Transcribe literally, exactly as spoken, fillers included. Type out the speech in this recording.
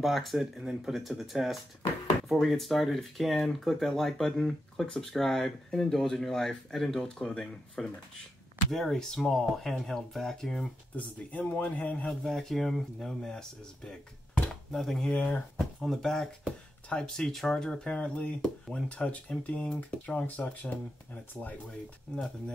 Unbox it and then put it to the test. Before we get started, if you can, click that like button, click subscribe, and indulge in your life at Indulge Clothing for the merch. Very small handheld vacuum. This is the M one handheld vacuum. No mess is big. Nothing here. On the back, Type C charger apparently. One touch emptying, strong suction, and it's lightweight. Nothing there.